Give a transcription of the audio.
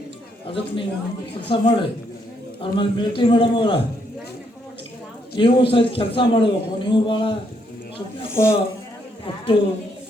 ಅದಕ್ಕೆ ನೀವು ಕೆಲಸ ಮಾಡಿರಿ. ಆಮೇಲೆ ಮೇಟಿ ಮೇಡಮ್ ಅವರ, ನೀವು ಸಹಿತ ಕೆಲಸ ಮಾಡಬೇಕು. ನೀವು ಭಾಳ ಸ್ವಲ್ಪ ಯಾಕೋ ಅಷ್ಟು.